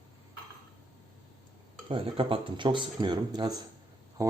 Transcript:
Böyle kapattım. Çok sıkmıyorum. Biraz hava